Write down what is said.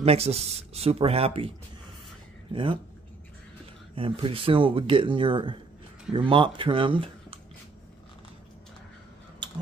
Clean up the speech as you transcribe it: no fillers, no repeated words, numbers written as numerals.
Makes us super happy. Yeah. And pretty soon we'll be getting your mop trimmed.